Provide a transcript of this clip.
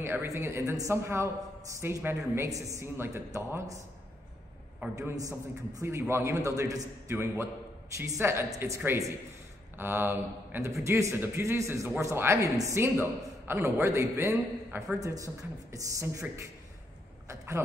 Everything, and then somehow stage manager makes it seem like the dogs are doing something completely wrong, even though they're just doing what she said. It's crazy. And the producer is the worst of all. I haven't even seen them. I don't know where they've been. I've heard there's some kind of eccentric, I don't